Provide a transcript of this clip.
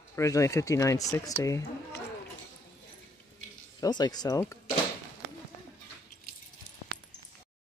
Originally $59.60. Feels like silk.